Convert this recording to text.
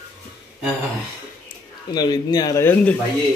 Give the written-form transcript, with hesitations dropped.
ना विज्ञान भाई।